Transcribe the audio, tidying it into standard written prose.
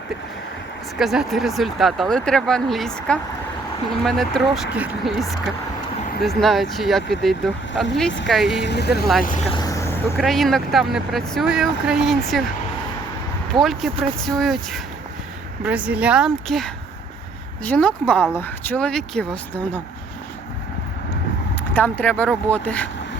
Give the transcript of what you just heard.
Сказати результат, але треба англійська. У мене трошки англійська. Не знаю, чи я підійду. Англійська і нідерландська. Українок там не працює, українців. Польки працюють, бразилянки. Жінок мало, чоловіків в основному. Там треба роботи.